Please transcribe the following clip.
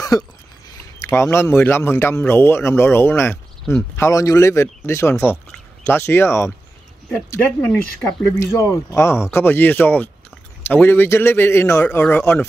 Và ông nói 15% rượu, nồng độ rượu nè. Ừ. How long you leave it this one for? Last year or? That one is couple of years old. Oh, couple of years old. We just leave it on the.